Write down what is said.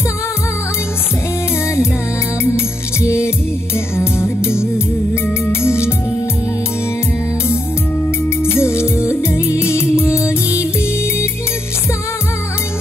Xa anh sẽ làm chết cả đời em. Giờ đây mới biết xa anh.